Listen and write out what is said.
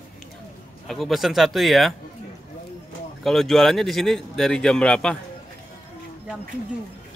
Aku pesan satu ya. Kalau jualannya di sini dari jam berapa? Jam 7.